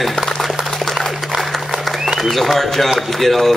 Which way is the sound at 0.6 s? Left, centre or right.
Right.